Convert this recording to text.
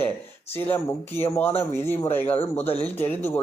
சில முக்கியமான விதிமுறைகள் முதலில் தெரிந்து கொள்ள.